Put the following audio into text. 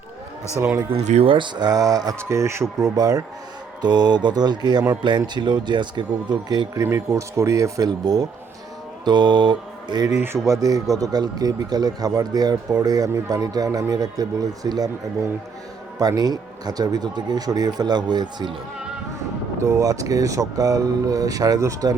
আসসালামু আলাইকুম ভিউয়ার্স, আজকে শুক্রবার। তো গতকালকে আমার প্ল্যান ছিল যে আজকে কবুতরকে কৃমির কোর্স করিয়ে ফেলবো। তো এরই সুবাদে গতকালকে বিকালে খাবার দেওয়ার পরে আমি পানিটা নামিয়ে রাখতে বলেছিলাম এবং পানি খাঁচার ভিতর থেকে সরিয়ে ফেলা হয়েছিল। তো আজকে সকাল 10:30।